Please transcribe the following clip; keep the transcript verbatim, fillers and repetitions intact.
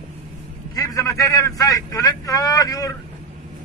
Keep the material inside to let all your.